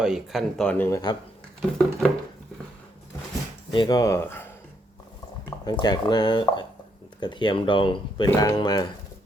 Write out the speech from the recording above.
อีกขั้นตอนหนึ่งนะครับ นี่ก็ หลังจากนะ กระเทียมดองไปล้างมา